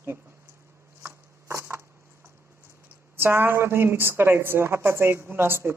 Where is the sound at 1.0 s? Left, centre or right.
Right.